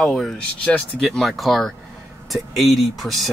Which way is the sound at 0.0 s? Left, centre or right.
Centre.